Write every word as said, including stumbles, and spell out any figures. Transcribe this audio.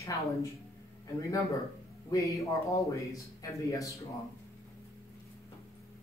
Challenge. And remember, we are always M B S strong.